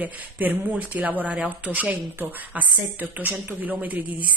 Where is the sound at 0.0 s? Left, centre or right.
Right.